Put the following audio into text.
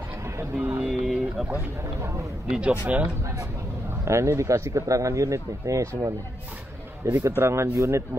Itu di apa? Di joknya. Nah, ini dikasih keterangan unit nih. Nih semua nih. Jadi keterangan unit.